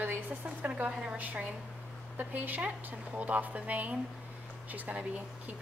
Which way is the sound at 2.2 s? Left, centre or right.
Right.